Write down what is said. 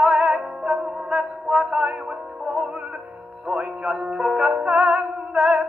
Axton, that's what I was told. So I just took a hand.